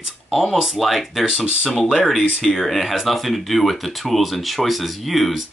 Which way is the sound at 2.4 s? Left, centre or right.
Centre.